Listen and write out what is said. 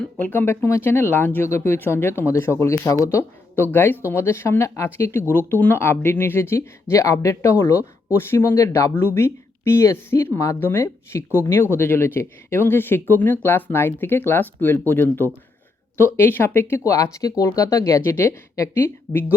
Welcome back to my channel Learn Geography with Sanjay, তোমাদের সকলকে স্বাগত। তো গাইজ, তোমাদের সামনে আজকে একটি গুরুত্বপূর্ণ আপডেট নিয়ে এসেছি, যে আপডেটটা হলো পশ্চিমবঙ্গের WBPSC-র মাধ্যমে শিক্ষক নিয়োগ হতে চলেছে এবং সেই শিক্ষক নিয়োগ ক্লাস 9 থেকে ক্লাস 12 পর্যন্ত। তো এই সাপেক্ষে আজকে কলকাতা গ্যাজেটে একটি বিজ্ঞপ্তি।